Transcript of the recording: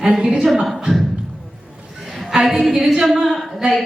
And Girijamma, I think Girijamma, like.